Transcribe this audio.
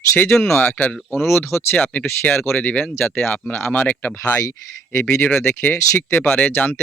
সেই জন্য একটা অনুরোধ হচ্ছে, আপনি একটু শেয়ার করে দিবেন, যাতে আমার একটা ভাই এই ভিডিওটা দেখে শিখতে পারে, জানতে।